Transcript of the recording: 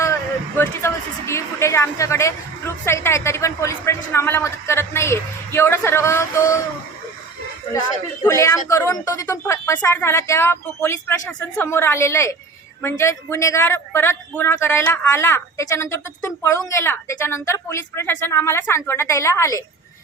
गोष्टीचा CCTV footage आमच्याकडे proof सहित आहे, तरी पण पोलीस प्रशासन आम्हाला मदत करत नाहीये. एवढं सर्व तो खुलेआम करून तो तिथून पसार झाला, तेव्हा पोलीस प्रशासन समोर आलेलं आहे. म्हणजे गुन्हेगार परत गुन्हा करायला आला, त्याच्यानंतर तो तिथून पळून गेला, त्याच्यानंतर पोलीस प्रशासन आम्हाला सांत्वना द्यायला आले.